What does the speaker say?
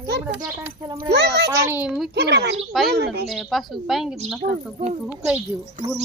હમણાં 2-3 ખેલ હમણાં પાણી મૂક્યું ને પાયું ને એટલે પાછું પાઈ ગયું, નકર તો કીધું સુકાઈ ગયું.